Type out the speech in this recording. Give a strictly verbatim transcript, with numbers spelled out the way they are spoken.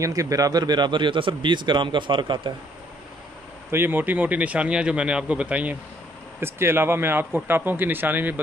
के बराबर बराबर ही होता है, सिर्फ बीस ग्राम का फ़र्क आता है। तो ये मोटी मोटी निशानियाँ जो मैंने आपको बताई हैं। इसके अलावा मैं आपको टापों की निशानी भी।